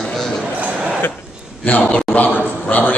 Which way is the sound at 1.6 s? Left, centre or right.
Left.